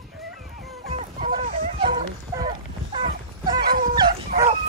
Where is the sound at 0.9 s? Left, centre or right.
Right.